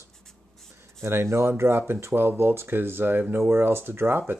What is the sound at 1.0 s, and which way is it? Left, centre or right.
Speech, right.